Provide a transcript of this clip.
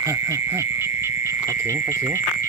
ปลาเข็ง ปลาเข็ง